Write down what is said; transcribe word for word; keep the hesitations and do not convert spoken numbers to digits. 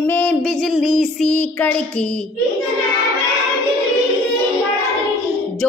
में बिजली सी कड़की। इतने में बिजली सी कड़की। जो।